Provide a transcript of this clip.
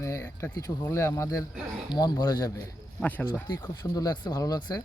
একটা কিছু হলে আমাদের মন ভরে যাবে। মাশাআল্লাহ। সত্যি খুব সুন্দর লাগছে, ভালো লাগছে।